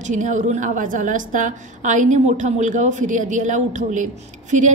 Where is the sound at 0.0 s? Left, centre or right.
Right.